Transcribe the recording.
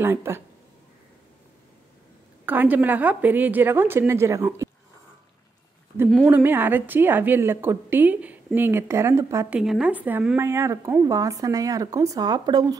இப்போ காஞ்ச மிளகாய், பெரிய ஜீரகம், சின்ன ஜீரகம், இது மூணுமே அரைச்சி அவியலில் கொட்டி நீங்கள் திறந்து பார்த்தீங்கன்னா செம்மையாக இருக்கும், வாசனையாக இருக்கும், சாப்பிடவும்.